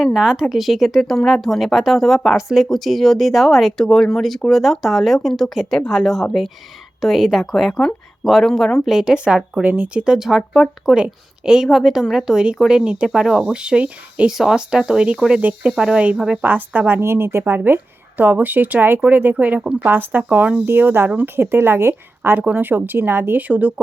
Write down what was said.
না থাকে সেক্ষেত্রে তোমরা ধনেপাতা অথবা পার্সলে কুচি যদি দাও আর একটু গোলমরিচ গুঁড়ো দাও, তাহলেও কিন্তু খেতে ভালো হবে। তো এই দেখো এখন গরম গরম প্লেটে সার্ভ করে নিচ্ছি। তো ঝটপট করে এইভাবে তোমরা তৈরি করে নিতে পারো। অবশ্যই এই সসটা তৈরি করে দেখতে পারো, এইভাবে পাস্তা বানিয়ে নিতে পারবে। তো অবশ্যই ট্রাই করে দেখো, এরকম পাস্তা কর্ন দিয়েও দারুণ খেতে লাগে, আর কোনো সবজি না দিয়ে শুধু।